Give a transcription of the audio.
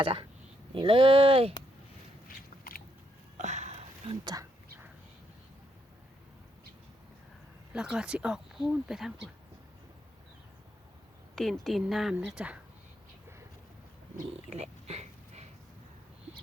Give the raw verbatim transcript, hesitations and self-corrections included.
จ้ะ นี่เลย นั่นจ้ะ แล้วก็สิออกพูนไปทางพูน ตีนตีนน้ำนะจ๊ะ นี่แหละ